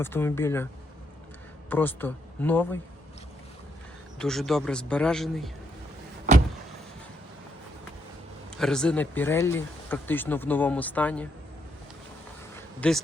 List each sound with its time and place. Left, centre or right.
0.0 s speech: centre
1.7 s speech: centre
4.2 s speech: centre
6.3 s vehicle: right
8.4 s speech: centre
12.5 s a sound: centre